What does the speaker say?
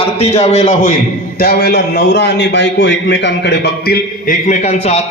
आरती ज्या वेळेला होईल त्यावेळेला नवरा आणि बायको एकमेकांकडे बघतील, एकमेकांचा.